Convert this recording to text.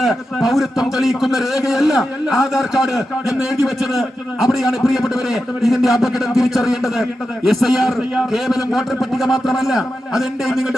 പൗരത്വം തെളിയിക്കുന്ന രേഖയല്ല ആധാർ കാർഡ് എന്ന് എഴുതി വെച്ചത്. അവിടെയാണ് പ്രിയപ്പെട്ടവരെ ഇതിന്റെ അപകടം തിരിച്ചറിയേണ്ടത്. SIR കേവലം വോട്ടർ പട്ടിക മാത്രമല്ല, അതെന്റെയും നിങ്ങളുടെ.